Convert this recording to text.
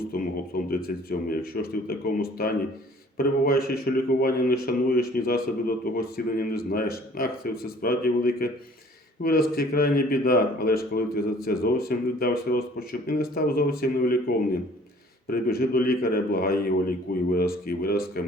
Мого, Псалом 37. Якщо ж ти в такому стані перебуваєш, що лікування не шануєш, ні засоби до того зцілення не знаєш, ах, це все справді велике виразки і крайня біда, але ж коли ти за це зовсім не вдався розпачу і не став зовсім невиліковним, прибіжи до лікаря, благай його, лікуй виразки виразками.